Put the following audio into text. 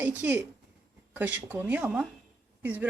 2 kaşık konuyor ama biz biraz